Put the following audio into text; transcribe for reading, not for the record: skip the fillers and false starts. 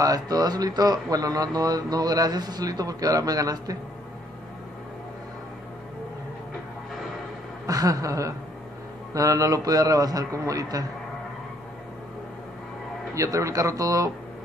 Es todo azulito. Bueno, no, no, no, gracias, azulito, porque ahora me ganaste. No, no lo pude rebasar como ahorita. Yo traigo el carro todo.